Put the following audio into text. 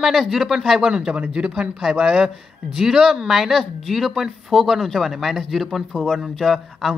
Minus 0.5 गर्नुहुन्छ भने 0.5 आयो। 0 माइनस 0.4 गर्नुहुन्छ भने माइनस 0.4 गर्नुहुन्छ।